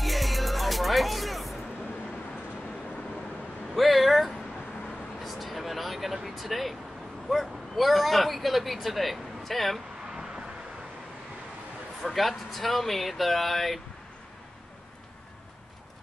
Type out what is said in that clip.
All right. Where is Tim and I gonna be today? Where are we gonna be today? Tim forgot to tell me that I